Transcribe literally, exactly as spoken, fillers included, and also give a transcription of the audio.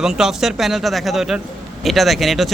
এবং টপসের প্যানেলটা দেখা দাও এটার। এটা দেখেন, এটা হচ্ছে।